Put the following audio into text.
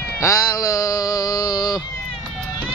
Halo.